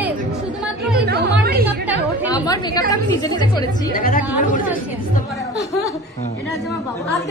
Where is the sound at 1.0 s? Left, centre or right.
Right.